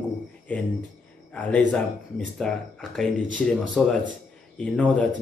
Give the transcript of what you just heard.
And raise up Mr. Hakainde Hichilema so that you know that.